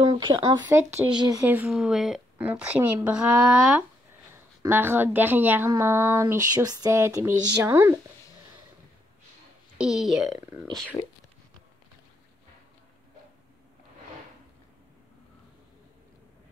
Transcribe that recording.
Donc en fait, je vais vous montrer mes bras, ma robe derrière moi, mes chaussettes et mes jambes. Et mes cheveux.